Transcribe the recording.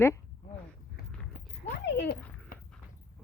कोनी।